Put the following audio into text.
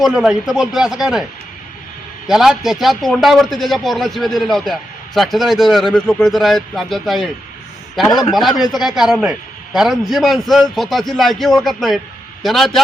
बोललेलो आहे, इथं बोलतोय असं काय नाही. त्याला त्याच्या तोंडावरती त्याच्या पोराला शिव्या दिलेल्या होत्या. साक्षीदार इथं रमेश लोकळे तर आहेत, आमच्या ताई आहेत. त्यामुळे मला भ्यायचं काय कारण नाही, कारण जी माणसं स्वतःची लायकी ओळखत नाहीत त्यांना त्या.